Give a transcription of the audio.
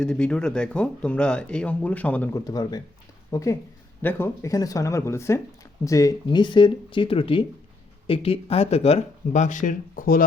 যদি ভিডিওটা দেখো তোমরা এই অঙ্কগুলো সমাধান করতে পারবে। ওকে, দেখো এখানে 6 নম্বর বলেছে যে নিচের চিত্রটি একটি আয়তাকার বাক্সের খোলা।